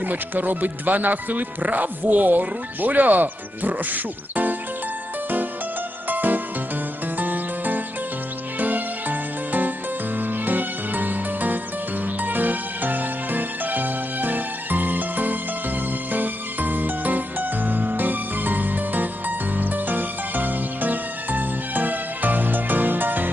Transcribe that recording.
Сімочка робить два нахили праворуч. Буля, прошу.